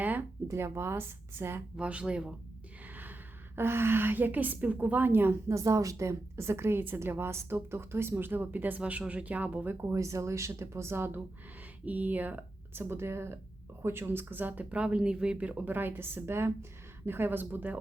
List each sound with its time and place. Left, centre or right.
0.0 s a sound: right
0.5 s a woman's voice: right
1.7 s speech: centre
2.9 s a woman's voice: right
5.5 s a woman's voice: right
9.8 s speech: right
11.9 s a woman's voice: right